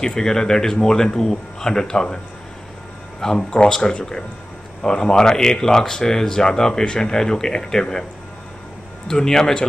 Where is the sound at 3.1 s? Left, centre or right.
Centre.